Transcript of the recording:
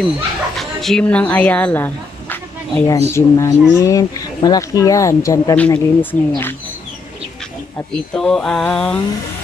Gym ng Ayala. Ayan, gym namin. Malaki yan. Diyan kami naglinis ngayon. At ito ang